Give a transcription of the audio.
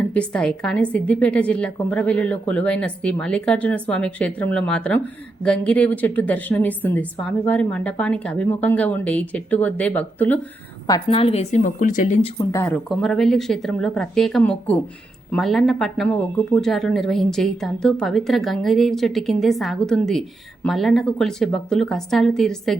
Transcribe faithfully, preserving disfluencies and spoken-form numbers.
కనిపిస్తాయి. కానీ సిద్దిపేట జిల్లా కొమురవెల్లిలో కొలువైన శ్రీ మల్లికార్జున స్వామి క్షేత్రంలో మాత్రం గంగిరేవు చెట్టు దర్శనమిస్తుంది. స్వామివారి మండపానికి అభిముఖంగా ఉండే ఈ చెట్టు వద్దే భక్తులు పట్నాలు వేసి మొక్కులు చెల్లించుకుంటారు. కొమురవెల్లి క్షేత్రంలో ప్రత్యేక మొక్కు. మల్లన్న పట్నము ఒగ్గు పూజారులు నిర్వహించే ఈ తంతు పవిత్ర గంగిరేవి చెట్టు కిందే సాగుతుంది. మల్లన్నకు కొలిచే భక్తులు కష్టాలు తీరిస్తే.